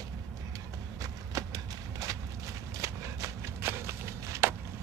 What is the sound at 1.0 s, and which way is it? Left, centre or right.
Clip-clop, right.